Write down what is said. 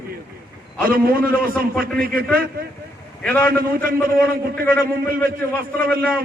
അത് 3 ദിവസം പട്ടിണിക്കിട്ട് ഏതാണ്ട് 150ഓളം കുട്ടികളുടെ മുമ്പിൽ വെച്ച് വസ്ത്രമെല്ലാം